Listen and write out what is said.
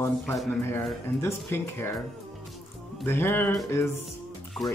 Platinum hair and this pink hair. The hair is great.